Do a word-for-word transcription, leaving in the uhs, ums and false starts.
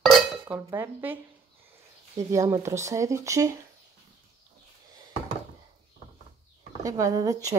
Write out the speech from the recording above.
Col baby di diametro sedici e vado ad accendere.